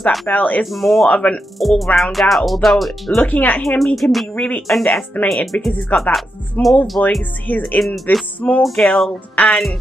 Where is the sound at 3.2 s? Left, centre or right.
Left.